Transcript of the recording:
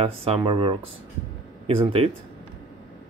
Summer works, isn't it?